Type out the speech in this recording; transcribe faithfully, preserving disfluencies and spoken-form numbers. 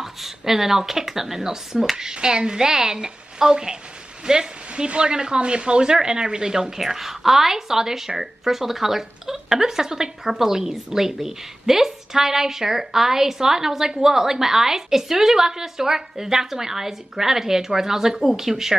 And then I'll kick them and they'll smush. And then, okay, this, people are gonna call me a poser and I really don't care. I saw this shirt. First of all, the colors. I'm obsessed with like purplies lately. This tie-dye shirt, I saw it and I was like, whoa, like my eyes, as soon as we walked to the store, that's what my eyes gravitated towards. And I was like, ooh, cute shirt.